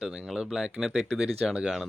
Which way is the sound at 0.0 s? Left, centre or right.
Centre.